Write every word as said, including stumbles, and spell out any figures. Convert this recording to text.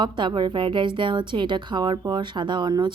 তারপরে fried rice দেওয়া হচ্ছে। এটা খাওয়ার পর সাদা অন্ন।